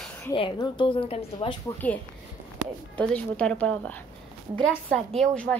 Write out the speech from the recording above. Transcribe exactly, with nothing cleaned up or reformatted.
É, eu não tô usando a camisa do Vasco porque todas voltaram para lavar. Graças a Deus, Vasco.